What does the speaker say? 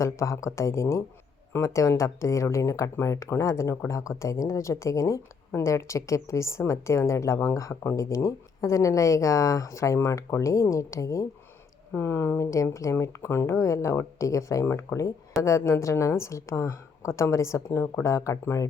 ಸ್ವಲ್ಪ ಹಾಕೋತಾ ಇದ್ದೀನಿ. ಮತ್ತು ಒಂದು ದಪ್ಪ ಈರುಳ್ಳಿನೂ ಕಟ್ ಮಾಡಿ ಇಟ್ಕೊಂಡು ಅದನ್ನು ಕೂಡ ಹಾಕೋತಾ ಇದ್ದೀನಿ. ಅದ್ರ ಜೊತೆಗೇ ಒಂದೆರಡು ಚಕ್ಕೆ ಪೀಸು ಮತ್ತು ಒಂದೆರಡು ಲವಂಗ ಹಾಕ್ಕೊಂಡಿದ್ದೀನಿ. ಅದನ್ನೆಲ್ಲ ಈಗ ಫ್ರೈ ಮಾಡ್ಕೊಳ್ಳಿ ನೀಟಾಗಿ. ಮೀಡಿಯಮ್ ಫ್ಲೇಮ್ ಇಟ್ಕೊಂಡು ಎಲ್ಲ ಒಟ್ಟಿಗೆ ಫ್ರೈ ಮಾಡ್ಕೊಳ್ಳಿ. ಅದಾದ ನಂತರ ನಾನು ಸ್ವಲ್ಪ ಕೊತ್ತಂಬರಿ ಸೊಪ್ಪನ್ನು ಕೂಡ ಕಟ್ ಮಾಡಿ.